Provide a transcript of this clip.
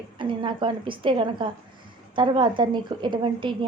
అని నాకు అనిపిస్తే కనుక తర్వాత నీకు ఎటువంటి.